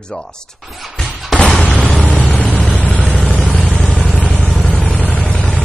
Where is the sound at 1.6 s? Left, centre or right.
Left.